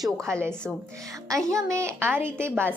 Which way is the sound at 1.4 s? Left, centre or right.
Right.